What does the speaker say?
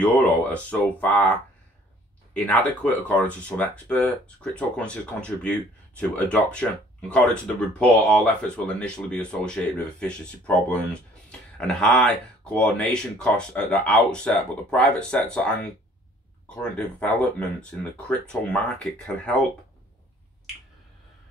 Euro are so far inadequate, according to some experts. Cryptocurrencies contribute to adoption. According to the report, all efforts will initially be associated with efficiency problems and high coordination costs at the outset, but the private sector and current developments in the crypto market can help.